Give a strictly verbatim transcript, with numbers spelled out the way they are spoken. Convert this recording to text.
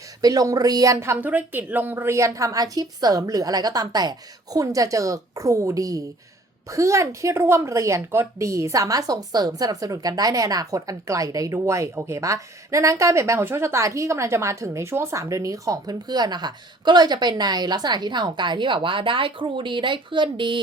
ไปโรงเรียนทำธุรกิจโรงเรียนทำอาชีพเสริมหรืออะไรก็ตามแต่ คุณจะเจอครูดี เพื่อนที่ร่วมเรียนก็ดี สามารถส่งเสริมสนับสนุนกันได้ในอนาคตอันไกลได้ด้วยโอเคปะดังนั้นการเปลี่ยนแปลงของโชคชะตาที่กำลังจะมาถึงในช่วง สาม เดือนนี้ของเพื่อนๆนะคะ ก็เลยจะเป็นในลักษณะทิศทางของการที่แบบว่าได้ครูดีได้เพื่อนดี